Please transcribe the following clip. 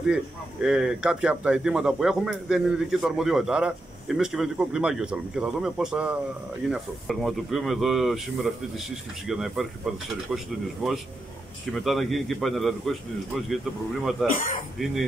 Γιατί κάποια από τα αιτήματα που έχουμε δεν είναι δική του αρμοδιότητα. Άρα εμείς κυβερνητικό κλιμάκιο θέλουμε και θα δούμε πώς θα γίνει αυτό. Πραγματοποιούμε εδώ σήμερα αυτή τη σύσκεψη για να υπάρχει πανθεσσαλικός συντονισμός και μετά να γίνει και πανελλαδικός συντονισμός, γιατί τα προβλήματα είναι.